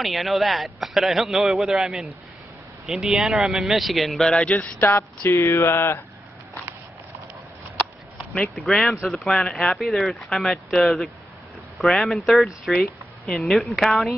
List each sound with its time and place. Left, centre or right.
0.0 s a man's voice: centre
4.4 s speech: left
4.8 s a sound: left
8.5 s a man's voice: centre